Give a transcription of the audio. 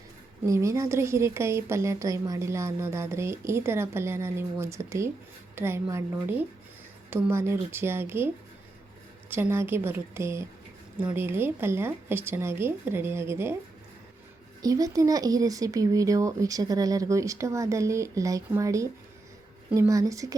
ನೀವೇನಾದರೂ ಹೀರೆಕಾಯಿ ಪಲ್ಯ ಟ್ರೈ ಮಾಡಿಲ್ಲ ಅನ್ನೋದಾದರೆ ಈ ಥರ ಪಲ್ಯನ ನೀವು ಒಂದ್ಸತಿ ಟ್ರೈ ಮಾಡಿ ನೋಡಿ, ತುಂಬಾ ರುಚಿಯಾಗಿ ಚೆನ್ನಾಗಿ ಬರುತ್ತೆ. ನೋಡಿ, ಇಲ್ಲಿ ಪಲ್ಯ ಎಷ್ಟು ಚೆನ್ನಾಗಿ ರೆಡಿಯಾಗಿದೆ. ಇವತ್ತಿನ ಈ ರೆಸಿಪಿ ವಿಡಿಯೋ ವೀಕ್ಷಕರೆಲ್ಲರಿಗೂ ಇಷ್ಟವಾದಲ್ಲಿ ಲೈಕ್ ಮಾಡಿ, ನಿಮ್ಮ ಅನಿಸಿಕೆ.